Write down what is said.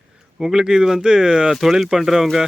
உங்களுக்கு இது வந்து தொழில் பண்ணுறவங்க.